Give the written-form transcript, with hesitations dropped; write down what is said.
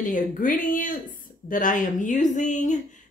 The ingredients that I am using.